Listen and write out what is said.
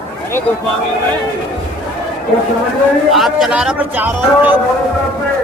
अरे गोस्वामी में आप चला रहा पर चारों।